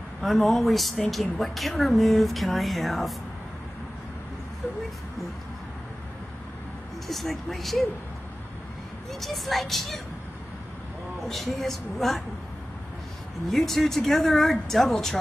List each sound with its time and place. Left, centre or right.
0.2 s speech: centre
7.1 s speech: centre
9.2 s speech: centre
11.2 s speech: centre
13.5 s speech: centre